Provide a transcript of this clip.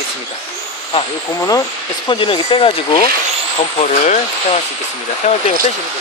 있습니다. 이 고무는 스펀지는 이렇게 빼가지고 범퍼를 사용할 수 있겠습니다. 사용할 때는 빼시면 됩니다.